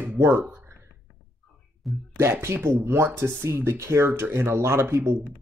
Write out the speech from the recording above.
Work that people want to see the character, and a lot of people